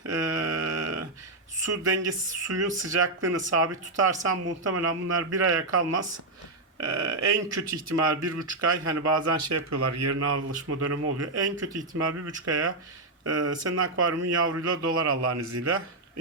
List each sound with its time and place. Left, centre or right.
0.0 s a sound: right
1.6 s speech: right
4.4 s speech: right
15.3 s speech: right